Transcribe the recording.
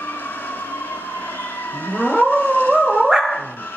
(no speech)